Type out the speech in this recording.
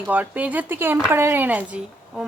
God, পেজের থেকে empire energy. ও।